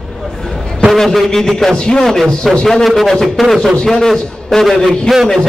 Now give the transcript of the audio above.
Por las reivindicaciones sociales como sectores sociales o de regiones.